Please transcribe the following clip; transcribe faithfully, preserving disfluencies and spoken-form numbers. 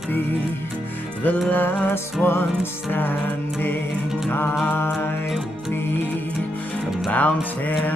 Be the last one standing. I will be a mountain.